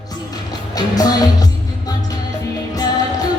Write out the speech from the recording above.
তোমায়।